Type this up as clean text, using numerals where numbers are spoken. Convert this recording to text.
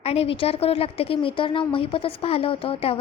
आणि विचार करू लागते की मी तर नाव महिपतच पाहिलं होतं. त्यावर.